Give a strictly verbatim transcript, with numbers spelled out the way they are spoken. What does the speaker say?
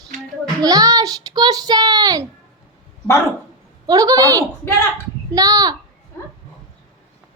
Last question. বারুক। ওরকমই। বারুক। Barrack. না।